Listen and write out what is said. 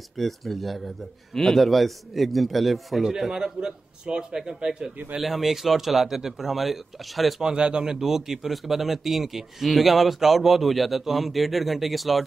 Space मिल जाएगा इधर, otherwise एक दिन पहले फुल होता है। हमारा पूरा slots pack and pack चलती है। पहले हम एक स्लॉट चलाते थे, फिर हमारे अच्छा रिस्पांस आया तो हमने दो की, फिर उसके बाद हमने तीन की, क्योंकि हमारे पास क्राउड बहुत हो जाता है तो हम 1.5-1.5 घंटे की स्लॉट।